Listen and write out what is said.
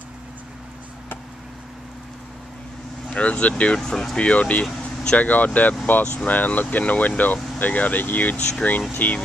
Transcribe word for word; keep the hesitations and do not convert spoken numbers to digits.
There's a dude from P O D. Check out that bus, man. Look in the window. They got a huge screen T V.